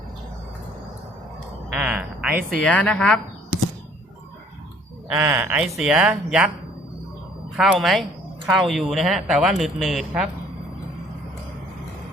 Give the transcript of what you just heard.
ไอเสียนะครับ ไอเสียยัด เข้าไหม เข้าอยู่นะฮะ แต่ว่าหนืดๆครับ